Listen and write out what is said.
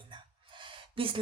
Після